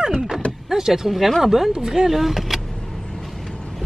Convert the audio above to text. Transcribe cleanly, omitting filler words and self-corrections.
Non, je te trouve vraiment bonne pour vrai, là.